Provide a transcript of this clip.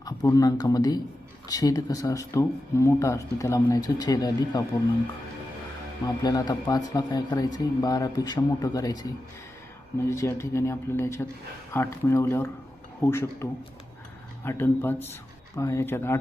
अपूर्णांकामध्ये छेद कसा असतो? मोठा असतो. त्याला म्हणायचं छेद अधिक अपूर्णांक. मग आपल्याला आता 5ला काय करायचं आहे? 12पेक्षा मोठं करायचं आहे. म्हणजे या ठिकाणी आपल्याला याच्यात 8 मिळवल्यावर होऊ शकतो. 8 आणि 5, पहा, याच्यात 8.